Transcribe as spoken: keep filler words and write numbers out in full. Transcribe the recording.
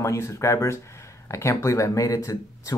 My new subscribers. I can't believe I made it to two.